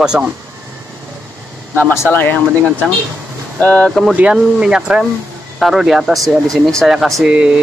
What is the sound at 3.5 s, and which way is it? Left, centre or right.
Speech, centre.